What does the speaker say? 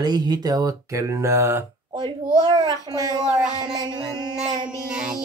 عليه توكلنا. قل هو الرحمن آمنا به.